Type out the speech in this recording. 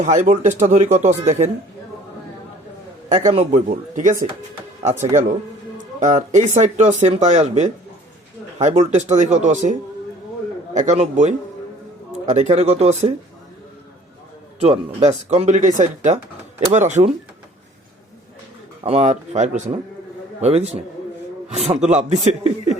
High ভোল্টেজটা ধরি কত আছে দেখেন, 91 ভোল্ট, ঠিক আছে। আচ্ছা গেল। আর এই সাইডটাও সেম তাই আসবে। হাই ভোল্টেজটা দেখি কত আছে, 91, আর এখানে কত আছে 54। ব্যাস কমপ্লিট এই সাইডটা। এবার আসুন, আমার ফায়ার করেছে না, ভয় দিস না, হাসান তো লাভ দিছে।